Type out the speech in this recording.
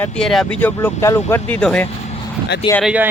અત્યારે આ બીજો બ્લોક ચાલુ કરી દીધો છે. અત્યારે જો.